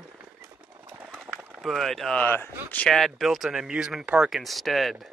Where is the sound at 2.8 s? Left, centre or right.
Centre.